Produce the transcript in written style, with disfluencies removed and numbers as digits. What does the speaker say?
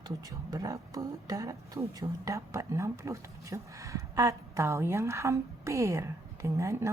7? Berapa darab 7 dapat 67 atau yang hampir dengan